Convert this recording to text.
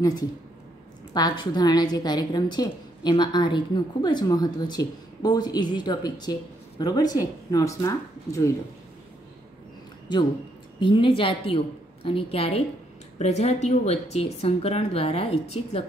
નથી. પાક સુધારણા જે કાર્યક્રમ છે એમાં આ રીતનું ખૂબ જ મહત્ત્વ છે. બહુ જ ઇઝી ટોપિક છે, બરોબર છે? નોટ્સમાં જોઈ લો. જુઓ, ભિન્ન જાતિઓ અને ક્યારેક પ્રજાતિઓ વચ્ચે સંકરણ દ્વારા ઈચ્છિત.